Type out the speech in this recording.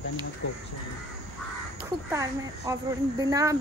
खूब तार में ऑफ रोडिंग बिना।